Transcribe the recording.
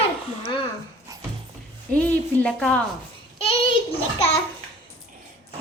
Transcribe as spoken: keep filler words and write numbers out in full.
இருக்குமா? ஏய் பிள்ளைக்கா. ஏய் பிள்ளைக்கா.